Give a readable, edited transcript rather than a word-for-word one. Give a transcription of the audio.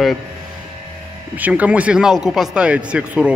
В общем, кому сигналку поставить, все к суровому.